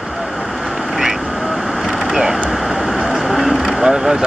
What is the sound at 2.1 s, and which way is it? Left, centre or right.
Speech, centre.